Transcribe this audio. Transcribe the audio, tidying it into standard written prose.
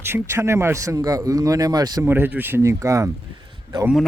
칭찬의 말씀과 응원의 말씀을 해주시니까 너무나.